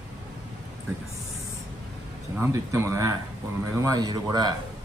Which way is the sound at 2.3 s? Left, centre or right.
Centre.